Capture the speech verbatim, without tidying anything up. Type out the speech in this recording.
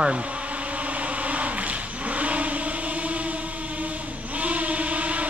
Armed.